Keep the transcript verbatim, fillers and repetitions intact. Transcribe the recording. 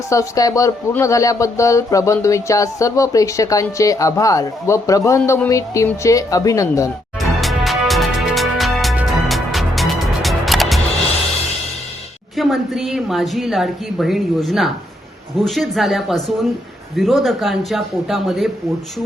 Subscriber पूर्ण झाल्याबद्दल प्रबंधभूमीच्या सर्व प्रेक्षकांचे आभार व प्रबंधभूमी टीमचे अभिनंदन. मुख्यमंत्री माझी लाडकी बहीण योजना घोषित झाल्यापासून विरोधकांच्या पोटामध्ये पोटशूळ.